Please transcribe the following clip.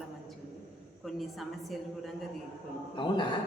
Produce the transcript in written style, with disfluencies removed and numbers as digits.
మంచిగా ఉంది. కొన్ని సమస్యలు కూడా తీరిపోయింది. అవునా?